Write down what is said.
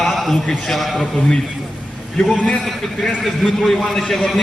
Лукича Кропивницького. Його внесок підкреслив Дмитро Іванович Яворницький.